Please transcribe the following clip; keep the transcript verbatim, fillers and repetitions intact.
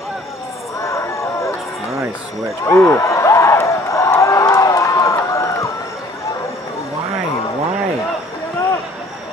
Nice switch. Ooh. Why? Why?